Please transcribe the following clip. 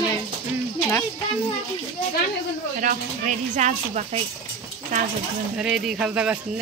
ना। र' रेडि जाजोबाखै, जाजोबगोन। रेडि खालामगासिनो।